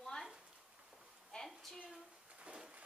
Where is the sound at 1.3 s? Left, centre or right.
Centre.